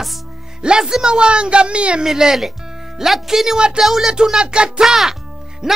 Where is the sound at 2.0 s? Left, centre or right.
Centre.